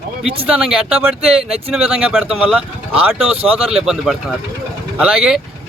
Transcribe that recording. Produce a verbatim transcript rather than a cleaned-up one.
పిచ్చితనంగా ఎట్టబడితే నచ్చిన విధంగా పెడతాం వల్ల ఆటో సోదరులు ఇబ్బంది పడుతున్నారు. అలాగే.